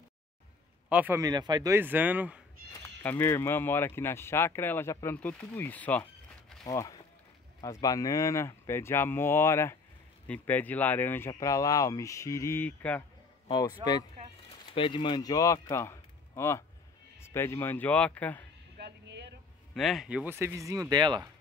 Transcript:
Ó, família, faz 2 anos que a minha irmã mora aqui na chácara. Ela já plantou tudo isso, ó. Ó, as bananas, pé de amora, tem pé de laranja pra lá, ó, mexerica. Ó, os pés de mandioca, ó. Os pés de mandioca. O galinheiro. Né? E eu vou ser vizinho dela.